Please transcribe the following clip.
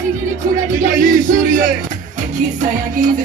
Riri kure. Iryo yishuriye. Kisa yagize.